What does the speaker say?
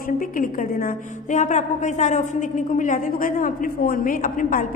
पे क्लिक कर देना। तो यहाँ पर आपको कई सारे ऑप्शन देखने को मिल जाते हैं। तो गाइस हम अपने फ़ोन में अपने।